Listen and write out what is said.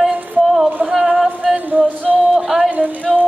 Vorm Hafen nur so einen